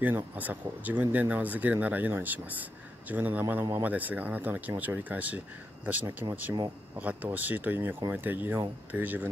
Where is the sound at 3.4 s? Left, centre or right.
Right.